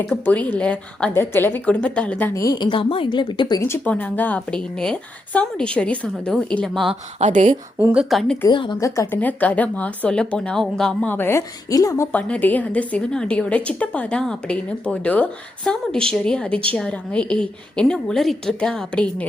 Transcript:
எனக்கு புரியல, அந்த கிழவி குடும்பத்தால தானே எங்கள் அம்மா எங்களை விட்டு பிரிஞ்சு போனாங்க அப்படின்னு சாமுண்டீஸ்வரி சொன்னதும், இல்லைம்மா அது உங்கள் கண்ணுக்கு அவங்க கட்டின கதைமா, சொல்ல போனால் உங்கள் அம்மாவை இல்லாமல் பண்ணதே அந்த சிவனாண்டியோட சித்தப்பா தான் அப்படின்னு போதும் சாமுண்டீஸ்வரி அதிர்ச்சியாகிறாங்க. ஏய் என்ன உளறிட்டு இருக்க அப்படின்னு.